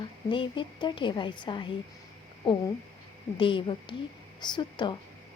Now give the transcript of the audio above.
नैवेद्य ठेवायचा आहे. ओम देवकी सुत.